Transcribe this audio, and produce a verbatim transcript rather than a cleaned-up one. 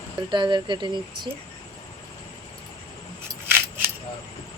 টাজেল কেটে নিচ্ছি।